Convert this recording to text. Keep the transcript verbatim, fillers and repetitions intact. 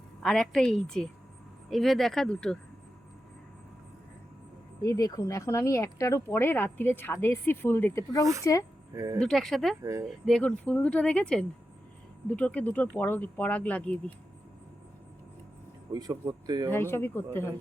আর একটা এই যে, এইভাবে দেখা দুটো। এই দেখুন, এখন আমি একটারও পরে রাত্রিরে ছাদে এসেছি ফুল দেখতে। পুরো উঠছে হ্যাঁ। দুটো একসাথে। হ্যাঁ। দেখুন ফুল দুটো দেখেছেন? দুটোকে দুটোর পরাগ পরাগ লাগিয়ে দিই। ওইসব করতে যাও। হ্যাঁ, এইসবই করতে হয়।